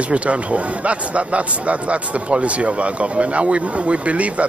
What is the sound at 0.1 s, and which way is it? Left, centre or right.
Speech, right.